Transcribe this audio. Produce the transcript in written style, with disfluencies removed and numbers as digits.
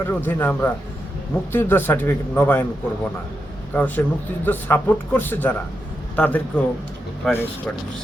অধীনে আমরা মুক্তিযোদ্ধা সার্টিফিকেট নবায়ন করব না, কারণ সেই মুক্তিযুদ্ধ সাপোর্ট করছে যারা, তাদেরকেও ফায়ারিং স্কোয়াড।